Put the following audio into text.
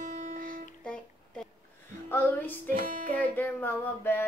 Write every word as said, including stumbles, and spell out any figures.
Thank, thank. Always take care their Mama Bear.